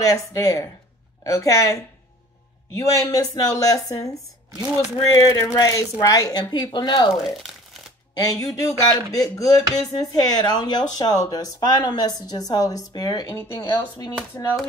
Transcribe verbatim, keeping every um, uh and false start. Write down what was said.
That's there. Okay? You ain't missed no lessons. You was reared and raised right, and people know it. And you do got a bit good business head on your shoulders. Final messages, Holy Spirit. Anything else we need to know here?